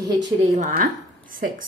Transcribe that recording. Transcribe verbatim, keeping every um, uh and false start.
Retirei lá.